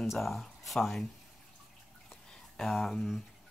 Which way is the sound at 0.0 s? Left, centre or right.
Centre.